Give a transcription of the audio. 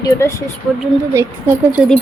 ভিডিওটা শেষ পর্যন্ত দেখতে থাকো, যদি।